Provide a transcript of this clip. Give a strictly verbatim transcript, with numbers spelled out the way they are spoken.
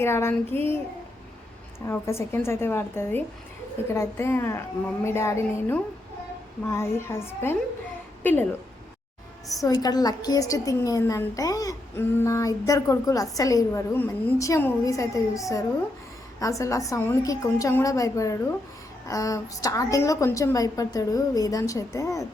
రావడానికి ఒక సెకండ్స్ అయితే పడుతుంది. ఇక్కడైతే మమ్మీ, డాడీ, నేను, మా హస్బెండ్, పిల్లలు. సో ఇక్కడ లక్కీయెస్ట్ థింగ్ ఏంటంటే నా ఇద్దరు కొడుకులు అస్సలు ఏడవరు. మంచిగా మూవీస్ అయితే చూస్తారు. అసలు ఆ సౌండ్కి కొంచెం కూడా భయపడడు. స్టార్టింగ్లో కొంచెం భయపడతాడు వేదాంశ్ అయితే.